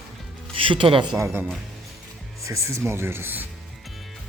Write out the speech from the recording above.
Şu taraflarda mı? Sessiz mi oluyoruz?